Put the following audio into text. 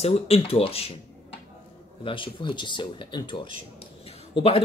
تسوي intorsion. إذا تشوفوها هيك تسوي لها intorsion. وبعد.